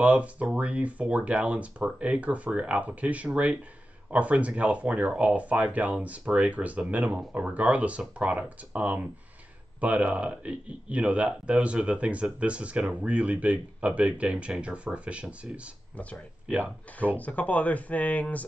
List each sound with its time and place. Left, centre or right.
0.0 s speech: right
16.0 s speech: left